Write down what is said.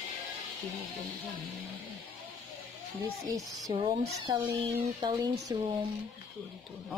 This is room Taling, Taling's room.